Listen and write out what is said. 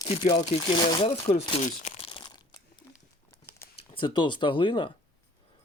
Ті піалки, якими я зараз користуюсь, це товста глина.